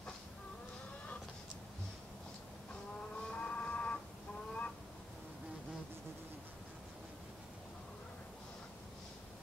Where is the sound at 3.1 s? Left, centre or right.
Centre.